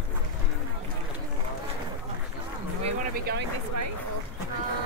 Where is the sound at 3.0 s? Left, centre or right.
Right.